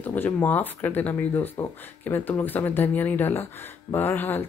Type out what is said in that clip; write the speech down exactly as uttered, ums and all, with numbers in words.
तो मुझे माफ़ कर देना मेरी दोस्तों कि मैं तुम लोग के सामने धनिया नहीं डाला। बहरहाल।